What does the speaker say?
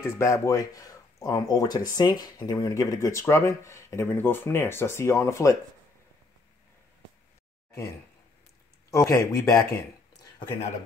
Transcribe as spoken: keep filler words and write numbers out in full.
This bad boy um, over to the sink, and then we're gonna give it a good scrubbing, and then we're gonna go from there. So I see you on the flip. In. Okay, we back in. Okay, now the